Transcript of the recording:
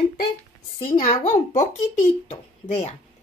Sin agua, un poquitito, vean.